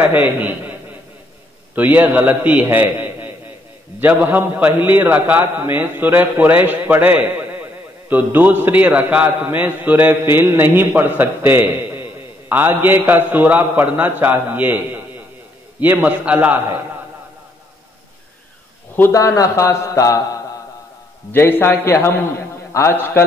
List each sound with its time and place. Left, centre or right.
0.0 s a man's voice: right
19.1 s speech: left
21.3 s a man's voice: left